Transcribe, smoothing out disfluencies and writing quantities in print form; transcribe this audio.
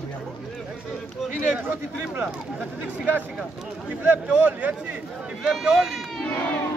Είναι η πρώτη τρίπλα. Θα τη δείξει σιγά σιγά. Τη βλέπετε όλοι, έτσι. Τη βλέπετε όλοι.